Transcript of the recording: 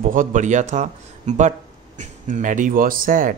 बहुत बढ़िया था। But Maddie was sad.